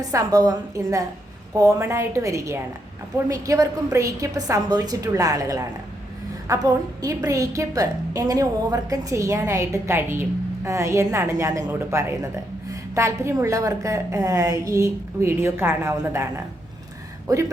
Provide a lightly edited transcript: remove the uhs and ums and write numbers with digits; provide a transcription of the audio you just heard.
സംഭവം ഇന്ന് കോമൺ ആയിട്ട് വരികയാണ്. അപ്പോൾ മിക്കവർക്കും ബ്രേക്കപ്പ് സംഭവിച്ചിട്ടുള്ള ആളുകളാണ്. അപ്പോൾ ഈ ബ്രേക്കപ്പ് എങ്ങനെ ഓവർകം ചെയ്യാനായിട്ട് കഴിയും എന്നാണ് ഞാൻ നിങ്ങളോട് പറയുന്നത്. താല്പര്യമുള്ളവർക്ക് ഈ വീഡിയോ കാണാവുന്നതാണ്. ഒരു